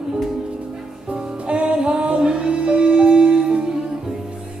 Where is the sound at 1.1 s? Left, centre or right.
Right.